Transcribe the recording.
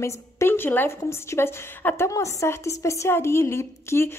Mas bem de leve, como se tivesse até uma certa especiaria ali, que